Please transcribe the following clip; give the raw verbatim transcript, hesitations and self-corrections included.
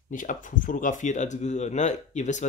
Nicht abfotografiert, also, ne, ihr wisst, was